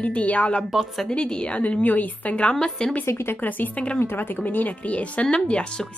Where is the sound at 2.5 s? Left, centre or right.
Centre.